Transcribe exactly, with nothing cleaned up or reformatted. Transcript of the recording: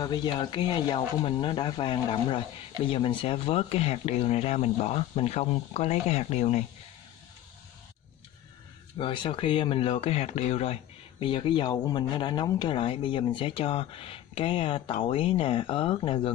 Rồi bây giờ cái dầu của mình nó đã vàng đậm rồi. Bây giờ mình sẽ vớt cái hạt điều này ra mình bỏ, mình không có lấy cái hạt điều này. Rồi sau khi mình lược cái hạt điều rồi, bây giờ cái dầu của mình nó đã nóng trở lại. Bây giờ mình sẽ cho cái tỏi nè, ớt nè, gừng.